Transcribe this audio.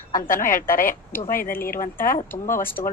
ಅಂತಾನು ಹೇಳ್ತಾರೆ. ದುಬೈದಲ್ಲಿ ಇರುವಂತಹ ತುಂಬಾ ವಸ್ತುಗಳು.